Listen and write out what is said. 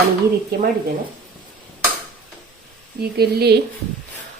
ನಾನು ಈ ರೀತಿ ಮಾಡಿದ್ದೇನೆ. ಈಗ ಇಲ್ಲಿ.